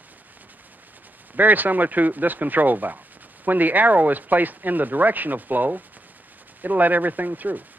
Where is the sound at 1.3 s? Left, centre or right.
Right.